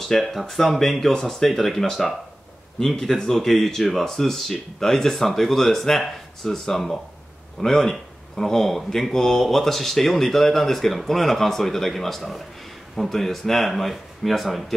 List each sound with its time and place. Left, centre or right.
0.3 s speech: centre